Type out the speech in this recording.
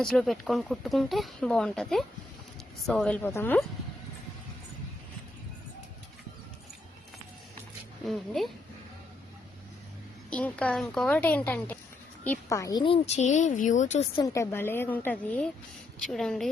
లో పెట్టుకొని కుట్టుకుంటే బాగుంటుంది. సో వెళ్ళిపోతాము అండి. ఇంకా ఇంకొకటి ఏంటంటే ఈ పైనుంచి వ్యూ చూస్తుంటే భలే ఉంటుంది చూడండి.